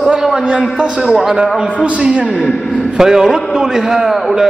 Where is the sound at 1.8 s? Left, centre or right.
Right.